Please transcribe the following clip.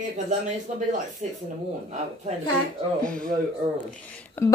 Because, I mean, it's going to be like 6 in the morning. I plan to be on the road early.